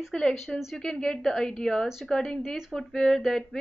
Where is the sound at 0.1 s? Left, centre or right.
Centre.